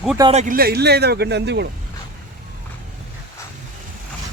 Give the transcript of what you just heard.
ಗೂಟ ಆಡಕ್ಕೆ ಇಲ್ಲೇ ಇಲ್ಲೇ ಇದಾವೆ ಗಂಡು ಹಂದಿಗಳು.